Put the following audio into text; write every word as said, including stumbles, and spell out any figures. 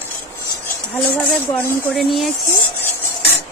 ভালোভাবে গরম করে নিয়েছি।